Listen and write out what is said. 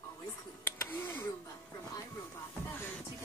Always clean. You and Roomba from iRobot. Better together.